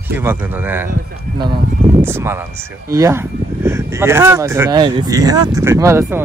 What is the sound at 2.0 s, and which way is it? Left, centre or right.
Speech, centre.